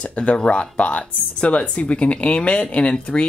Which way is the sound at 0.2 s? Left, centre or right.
Left.